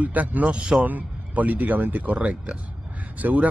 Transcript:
No son políticamente correctas. Seguramente.